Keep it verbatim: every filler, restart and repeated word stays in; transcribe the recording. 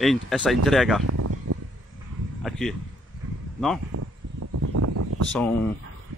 Essa entrega aqui, não? São.